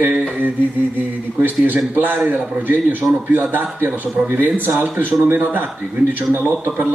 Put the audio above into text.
di questi esemplari della progenie sono più adatti alla sopravvivenza, altri sono meno adatti, quindi c'è una lotta per